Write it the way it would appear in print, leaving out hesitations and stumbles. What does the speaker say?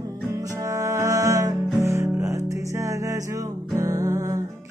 সংসার, রাত জাগা।